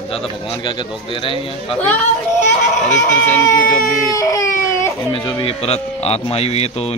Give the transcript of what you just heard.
ज़्यादा भगवान के आगे धोख दे रहे हैं यहाँ काफ़ी। और इस तरह से इनकी जो भी इनमें जो भी परत आत्मा आई हुई है तो।